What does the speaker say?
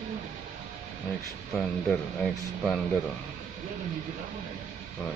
Expander, expander. Oh,